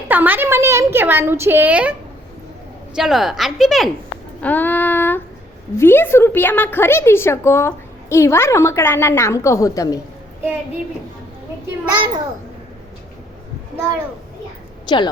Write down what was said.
તમારે મને એમ કહેવાનું છે. ચલો આરતીબેન, 20 રૂપિયામાં ખરીદી શકો એવા રમકડાના નામ કહો તમે. Teddy, Mickey. દડો, દડો. ચલો.